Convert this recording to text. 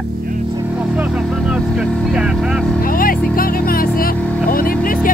Il y a un truc pour ça, ça ressemble à Anticosti à la chasse. Ah ouais, c'est carrément ça. On est plus que